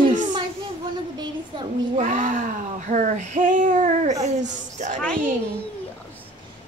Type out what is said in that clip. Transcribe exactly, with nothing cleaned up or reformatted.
She reminds me of one of the babies that we Wow, her hair is stunning. Tiny.